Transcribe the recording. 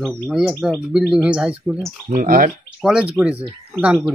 ওই একটা বিল্ডিং হয়েছে হাই স্কুলে, আর কলেজ করেছে, দান করে।